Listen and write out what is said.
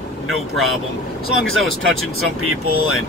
No problem. As long as I was touching some people and